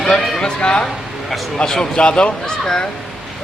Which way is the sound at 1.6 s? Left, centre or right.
Left.